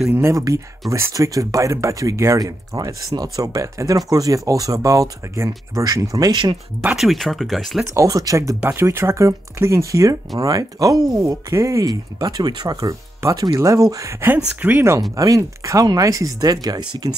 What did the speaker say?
Never be restricted by the battery guardian. All right, it's not so bad. And then of course you have also about, again, version information, battery tracker, guys. Let's also check the battery tracker. Clicking here, all right. Oh, okay, battery tracker, battery level and screen on. I mean, how nice is that, guys? You can